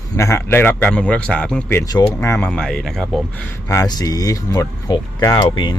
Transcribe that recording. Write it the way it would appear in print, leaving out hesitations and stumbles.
นะฮะได้รับการบำรุงรักษาเพิ่งเปลี่ยนโช้คหน้ามาใหม่นะครับผมภาษีหมด 69 ปี